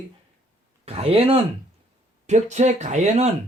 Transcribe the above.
가에는, 벽체 가에는.